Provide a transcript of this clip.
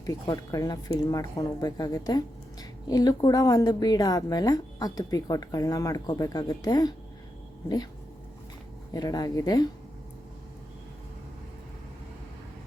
ಪಿಕಾಟ್ಗಳನ್ನ fill ಮಾಡ್ಕೊಂಡು ಹೋಗ್ಬೇಕಾಗುತ್ತೆ. ಇಲ್ಲೂ ಕೂಡ ಒಂದು ಬೀಡ್ ಆದಮೇಲೆ 10 ಪಿಕಾಟ್ಗಳನ್ನ ಮಾಡ್ಕೋಬೇಕಾಗುತ್ತೆ. ನೋಡಿ, ಎರಡಾಗಿದೆ.